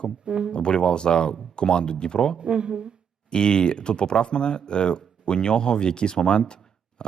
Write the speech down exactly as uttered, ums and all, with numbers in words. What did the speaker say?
Мгм. Вболівав за команду Дніпро. Мгм. І тут поправ мене, е, у нього в якийсь момент.